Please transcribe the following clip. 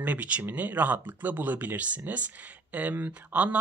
Biçimini rahatlıkla bulabilirsiniz.